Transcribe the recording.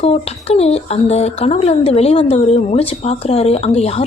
டக்குன்னு அந்த கனவுலேருந்து வெளிவந்தவர் முழிச்சு பார்க்குறாரு. அங்கே யாரும்.